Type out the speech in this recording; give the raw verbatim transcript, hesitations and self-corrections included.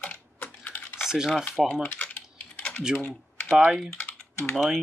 Seja na forma de um pai, mãe.